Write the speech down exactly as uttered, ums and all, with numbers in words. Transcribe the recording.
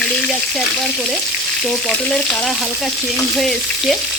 নেড়েই যাচ্ছে একবার করে। তো পটলের কালার হালকা চেঞ্জ হয়ে এসছে।